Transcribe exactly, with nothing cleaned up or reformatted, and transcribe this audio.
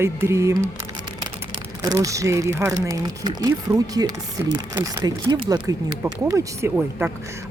Dream, рожеві, гарненькі, і Fruity Sleep. Ось такі в блакитній упаковочці. Ой, так.